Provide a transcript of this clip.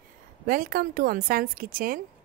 Welcome to Amsan's Kitchen.